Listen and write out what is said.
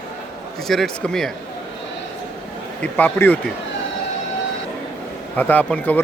तिचे रेट्स कमी आहे. ही पापडी होती. आता आपण कवर.